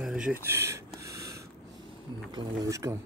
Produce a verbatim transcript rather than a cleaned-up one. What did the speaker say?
Where is it? I don't know where it's gone.